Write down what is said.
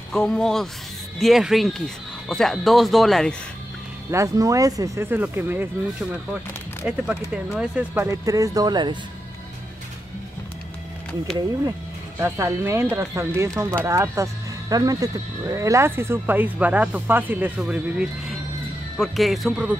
Como 10 ringgits, o sea, 2 dólares. Las nueces, eso es lo que me es mucho mejor. Este paquete de nueces vale 3 dólares. Increíble. Las almendras también son baratas. Realmente el Asia es un país barato, fácil de sobrevivir, porque son productos.